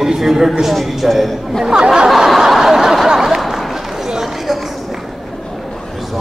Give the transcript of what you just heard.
मेरी फेवरेट कश्मीरी चाय है।